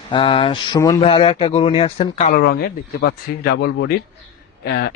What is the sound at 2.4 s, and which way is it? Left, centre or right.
A man's voice, left.